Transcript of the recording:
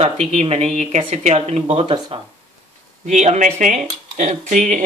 बताती कि मैंने ये कैसे तैयार करनी, बहुत आसान जी। अब मैं इसमें 3